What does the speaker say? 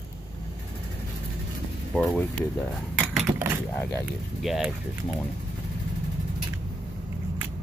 Where we could, I gotta get some gas this morning.